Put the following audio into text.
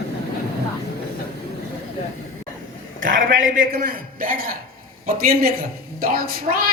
ಖಾರ ಬ್ಯಾಳಿ ಬೇಕನ? ಬೇಡ. ಮತ್ತೇನ್ ಬೇಕ? ದಾಲ್ ಫ್ರೈ.